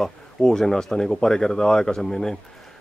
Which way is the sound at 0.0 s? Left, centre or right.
Centre.